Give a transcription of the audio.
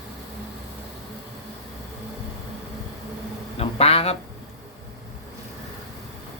น้ำปลาครับ